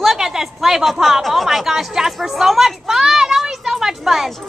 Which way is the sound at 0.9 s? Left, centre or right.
Centre.